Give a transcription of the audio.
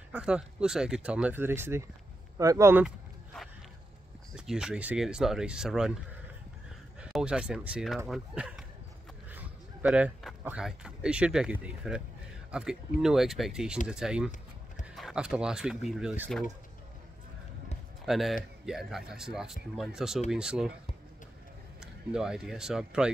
Ach no, looks like a good turnout for the race today. Alright, morning. Let's use race again, it's not a race, it's a run. I always accidentally say that one. But okay, it should be a good day for it. I've got no expectations of time after last week being really slow. And yeah, in fact, actually last month or so being slow. No idea, so I'm probably